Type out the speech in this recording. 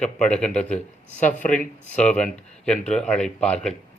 அழைக்கப்படுகின்றது. Suffering servant என்று அழைப்பார்கள்.